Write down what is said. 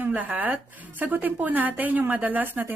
Lahat. Sagutin po natin yung madalas na